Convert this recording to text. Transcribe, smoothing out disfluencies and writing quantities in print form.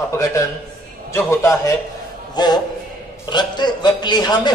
अपघटन जो होता है वो रक्त व प्लीहा में।